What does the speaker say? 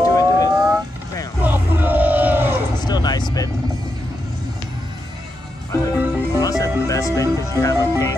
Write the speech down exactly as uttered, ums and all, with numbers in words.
Do it, do it. Bam. Still nice spin. I think honestly the best spin because you have a pink.